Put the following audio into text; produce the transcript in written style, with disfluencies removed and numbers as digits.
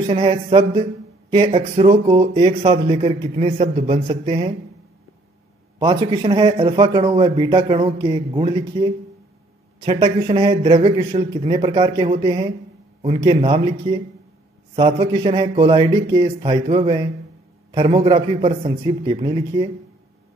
Question है, शब्द के अक्षरों को एक साथ लेकर कितने शब्द बन सकते हैं? पांचवा क्वेश्चन है, अल्फा कणों व बीटा कणों के गुण लिखिए। छठा क्वेश्चन है, द्रव्य क्रिस्टल कितने प्रकार के होते हैं, उनके नाम लिखिए। सातवां क्वेश्चन है, कोलाइडी के स्थायित्व व थर्मोग्राफी पर संक्षिप्त टिप्पणी लिखिए।